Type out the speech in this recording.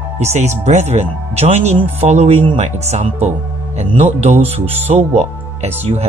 It says, "Brethren, join in following my example and note those who so walk as you have